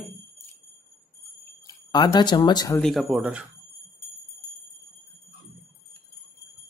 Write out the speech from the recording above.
आधा चम्मच हल्दी का पाउडर।